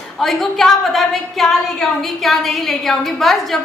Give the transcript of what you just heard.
और इनको क्या पता है मैं क्या लेके आऊंगी क्या नहीं लेके आऊंगी। बस जब